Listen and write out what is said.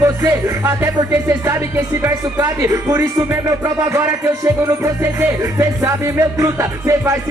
Você, até porque cê sabe que esse verso cabe. Por isso mesmo eu provo agora que eu chego no proceder. Cê sabe, meu truta, cê vai se